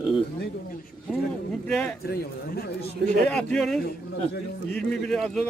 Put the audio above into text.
Bu gübre şey atıyoruz. 21 azot.